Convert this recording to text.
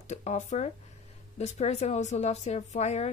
To offer. This person also loves their fire.